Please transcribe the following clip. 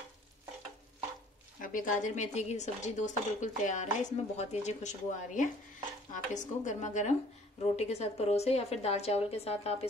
अब ये गाजर मेथी की सब्जी दोस्तों बिल्कुल तैयार है। इसमें बहुत ही अच्छी खुशबू आ रही है। आप इसको गर्मा गर्म रोटी के साथ परोसे या फिर दाल चावल के साथ आप।